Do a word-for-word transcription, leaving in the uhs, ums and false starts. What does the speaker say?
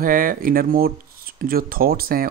है inner most जो thoughts हैं।